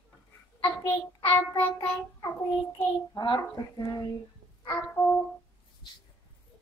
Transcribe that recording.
Appel, appel, appel, Hoppakee. Appel.